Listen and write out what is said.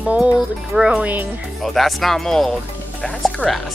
Mold growing. Oh, that's not mold. That's grass.